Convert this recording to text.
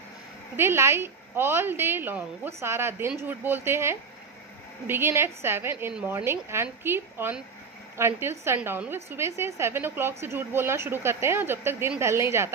They lie all day long, वो सारा दिन झूठ बोलते हैं। Begin at 7 in morning and keep on until sundown. वे सुबह से 7 o'clock से झूठ बोलना शुरू करते हैं और जब तक दिन ढल नहीं जाता।